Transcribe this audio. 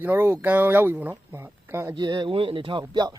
ကျွန်တော်တို့ကန်ရောက်ပြီပေါ့နော်။ကန်အကျယ်ဝင်းအနေထားကိုပြ။